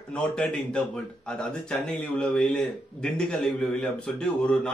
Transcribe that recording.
Noted in the world. அதாவது சென்னையில இவ்வளோ வெயில், திண்டுக்கல்ல இவ்வளோ வெயில் அப்படின்னு சொல்லிட்டு ஒரு ஒரு.